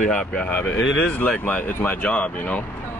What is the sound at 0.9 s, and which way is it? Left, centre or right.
Speech, left.